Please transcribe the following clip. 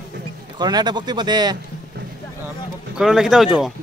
Corona একটা বক্তব্য দে। Corona কিতা হইতো?